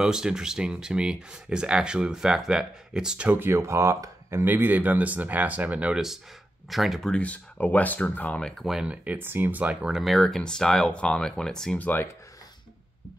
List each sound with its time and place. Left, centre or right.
0.0 s speech: centre
3.3 s speech: right
4.5 s speech: right
6.7 s speech: centre
7.2 s speech: left
8.4 s speech: centre
8.8 s speech: right
9.8 s speech: centre
10.1 s speech: centre
11.8 s speech: left